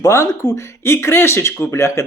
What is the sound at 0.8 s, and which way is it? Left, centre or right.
Speech, left.